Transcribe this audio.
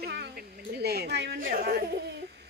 มันแน่น ไฟมันแบบว่า